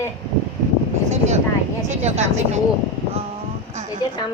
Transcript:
เส้นเดียว ได้เนี่ย เส้นเดียวกันใช่ไหม ดู อ๋ออ่ะ เดี๋ยวจะทำ